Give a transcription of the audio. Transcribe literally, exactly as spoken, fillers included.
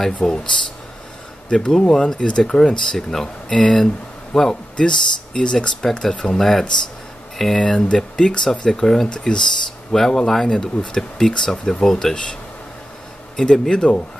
Volts. The blue one is the current signal, and well, this is expected from L E Ds, and the peaks of the current is well aligned with the peaks of the voltage. In the middle,